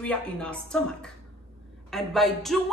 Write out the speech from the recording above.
In our stomach. And by doing